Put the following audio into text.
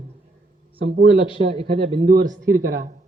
संपूर्ण लक्ष एखाद्या बिंदूवर स्थिर करा.